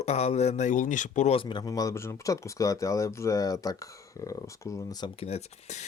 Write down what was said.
Але найголовніше по розмірах ми мали б вже на початку сказати, але вже так скажу на сам кінець.